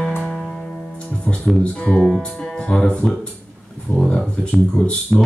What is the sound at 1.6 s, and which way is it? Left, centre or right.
Speech, left.